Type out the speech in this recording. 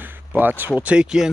But we'll take you in.